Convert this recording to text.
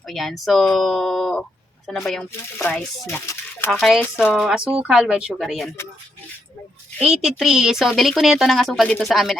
Ayan. So, saan na ba yung price niya? Okay, so asukal, white sugar, yan. 83. So, bili ko nito ng asukal dito sa amin.